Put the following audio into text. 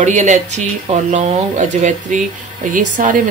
बड़ी इलायची और लौंग, अजवैत्री और ये सारे।